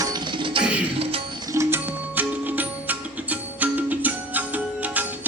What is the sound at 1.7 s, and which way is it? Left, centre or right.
Music, right.